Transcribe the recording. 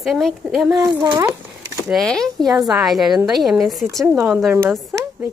Yemek yemezler ve yaz aylarında yemesi için dondurması ve